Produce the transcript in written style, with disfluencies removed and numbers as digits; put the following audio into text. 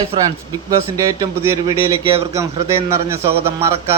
Friends, big ബോസിന്റെ ഏറ്റവും പുതിയൊരു വീഡിയോയിലേക്ക് ഏവർക്കും ഹൃദയം നിറഞ്ഞ സ്വാഗതം. മറക്കാതെ.